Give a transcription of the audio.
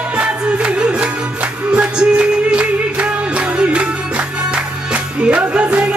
街角に夜風が。